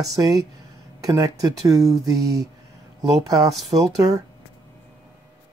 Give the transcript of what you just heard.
SA connected to the low pass filter.